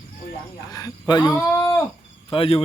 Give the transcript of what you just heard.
โอ้ยังยัง พออยู่ พออยู่